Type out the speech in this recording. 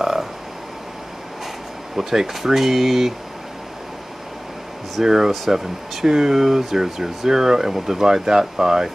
We'll take 3072000, and we'll divide that by